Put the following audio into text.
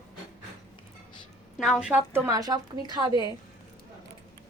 নাও, সব তোমার, সব তুমি খাবে।